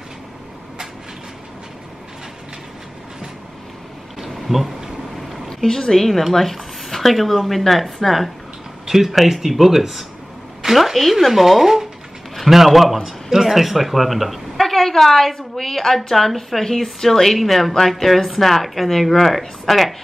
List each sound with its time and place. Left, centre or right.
4.4 s speech: centre
5.6 s a woman's voice: centre
6.3 s speech: centre
8.8 s a sound: centre
9.1 s a woman's voice: centre
13.0 s a woman's voice: centre
14.6 s a woman's voice: centre